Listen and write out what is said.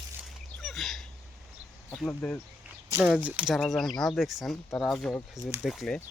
আপনাদের যারা যারা না দেখছেন তারা আজোয়া খেজুর দেখলে।